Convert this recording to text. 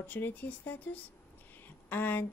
Opportunity status, and.